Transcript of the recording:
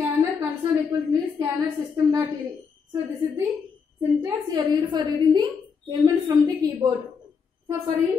Scanner console equal to new scanner system dot in. So this is the syntax you are used for reading the element from the keyboard. So for int.